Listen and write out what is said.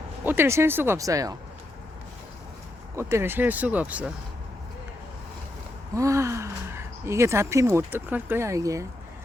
꽃대를 셀 수가 없어요. 꽃대를 셀 수가 없어. 와, 이게 다 피면 어떡할 거야 이게.